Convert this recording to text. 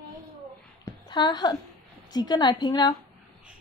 他喝几个奶瓶了？